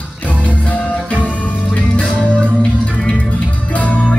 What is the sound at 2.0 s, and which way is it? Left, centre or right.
Music, left.